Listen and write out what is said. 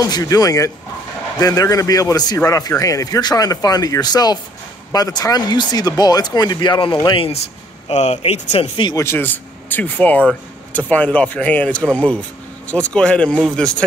You doing it, then they're going to be able to see right off your hand. If you're trying to find it yourself, by the time you see the ball, it's going to be out on the lanes 8 to 10 feet, which is too far to find it off your hand. It's going to move. So let's go ahead and move this tape.